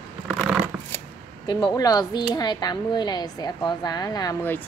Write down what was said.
Cái mẫu LG 280 này sẽ có giá là 19.